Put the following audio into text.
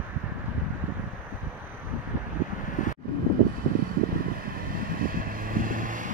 (no speech)